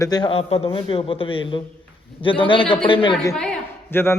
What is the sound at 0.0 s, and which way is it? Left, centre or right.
A man's voice, centre.